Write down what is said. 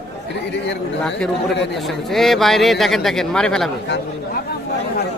লাখের উপরে প্রত্যাশা করছে। এ বাইরে দেখেন দেখেন, মারে ফেলাবে।